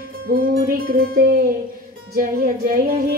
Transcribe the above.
भूरिकृते जय जय।